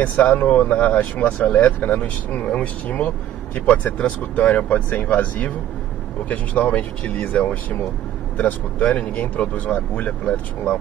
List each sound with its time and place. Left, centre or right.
0.0 s speech: left